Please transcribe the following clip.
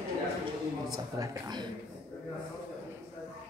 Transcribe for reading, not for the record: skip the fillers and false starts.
Só pra cá.